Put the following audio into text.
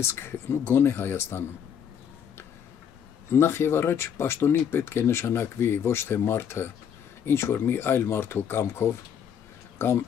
Իսկ նու գոնե Հայաստանում։ Նախ եւ առաջ պաշտոնի պետք է նշանակվի ոչ թե մարդը ինչ որ մի այլ մարդու կամքով կամ